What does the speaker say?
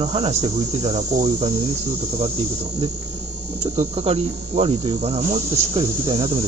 離して吹いてたらこういう感じでね、スーッとかかっていくと。で、ちょっとかかり悪いというかな、もうちょっとしっかり吹きたいなと思って。